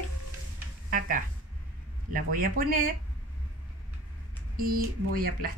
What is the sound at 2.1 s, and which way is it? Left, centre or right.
Speech, right.